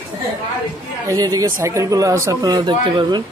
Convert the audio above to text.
এই যে এদিকে সাইকেলগুলো আছে, আপনারা দেখতে পারবেন।